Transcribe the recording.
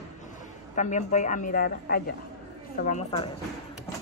También voy a mirar allá. So, vamos a ver.